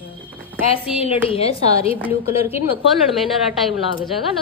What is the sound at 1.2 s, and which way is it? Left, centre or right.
Speech, left.